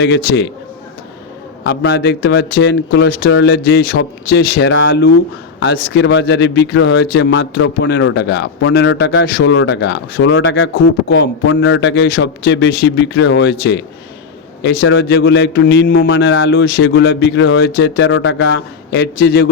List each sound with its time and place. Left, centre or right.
0.0 s a man's voice: left
1.6 s a man's voice: left